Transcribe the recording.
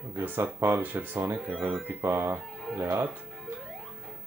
גרסת PAL של סוניק עובדת טיפה לאט.